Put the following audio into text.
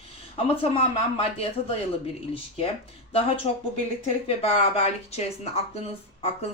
Ama tamamen maddiyata dayalı bir ilişki. Daha çok bu birliktelik ve beraberlik içerisinde aklınıza